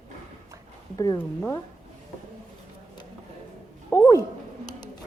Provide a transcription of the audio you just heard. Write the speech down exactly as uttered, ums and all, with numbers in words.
Bruno. Ui!